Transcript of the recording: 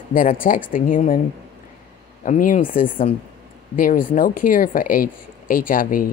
that attacks the human immune system. There is no cure for HIV.